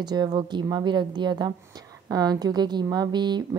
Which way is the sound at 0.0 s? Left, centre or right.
Centre.